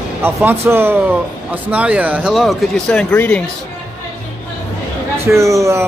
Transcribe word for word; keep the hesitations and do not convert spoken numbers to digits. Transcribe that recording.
Alfonso Osnaya, hello. Could you send greetings to uh,